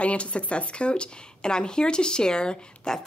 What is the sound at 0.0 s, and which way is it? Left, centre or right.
Speech, left.